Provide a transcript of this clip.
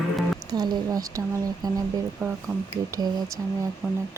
তালের রসটা আমার এখানে বের করা কমপ্লিট হয়ে গেছে। আমি এখন একটা।